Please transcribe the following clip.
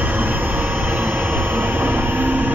(no speech)